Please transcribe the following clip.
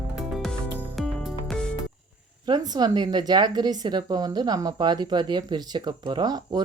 Friends வந்து இந்த jaggery சிரப்பை வந்து நம்ம பாதி பாதியாக பிரிச்சுக்க போகிறோம். ஒரு